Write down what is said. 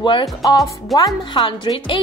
Work of 100.